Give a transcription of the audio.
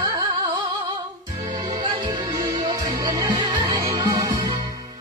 Tu cariño que es veneno.